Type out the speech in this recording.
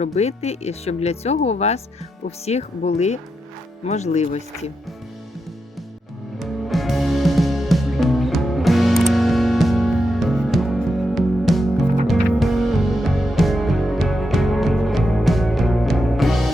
Робити, і щоб для цього у вас у всіх були можливості.